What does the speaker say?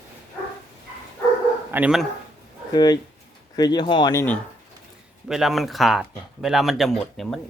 อันนี้มัน คือยี่ห้อนี่นี่ เวลามันขาดเนี่ย เวลามันจะหมดเนี่ยมัน